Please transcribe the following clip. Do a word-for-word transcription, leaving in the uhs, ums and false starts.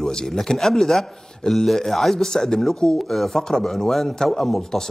الوزير. لكن قبل ده عايز بس أقدم لكم فقره بعنوان توأم ملتصق.